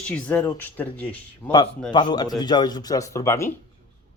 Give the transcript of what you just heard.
040. Mocne Paweł, a ty szury. widziałeś wyprzedaż z torbami?